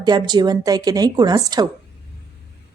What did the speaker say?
अद्याप जिवंत आहे की नाही कुणास ठाऊक.